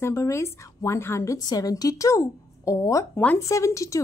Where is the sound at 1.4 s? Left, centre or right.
Left.